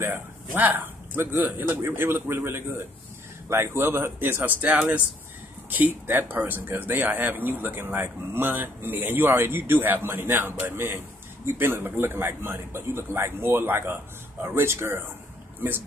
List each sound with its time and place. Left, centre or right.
0.0 s a man's voice: right